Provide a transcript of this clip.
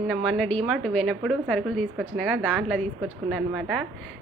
మొన్న డీమార్ట్ పోయినప్పుడు సరుకులు తీసుకొచ్చినాగా దాంట్లో తీసుకొచ్చుకున్నాను అనమాట.